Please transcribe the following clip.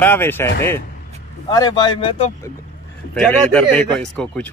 खराब है शायद है। अरे भाई मैं तो पहले इधर देखो, इसको कुछ।